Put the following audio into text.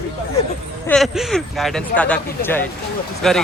Guidance दादा की जय. घरी.